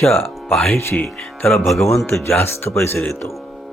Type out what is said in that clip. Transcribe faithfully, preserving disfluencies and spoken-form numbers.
पाहायची त्याला भगवंत जास्त पैसे देतो.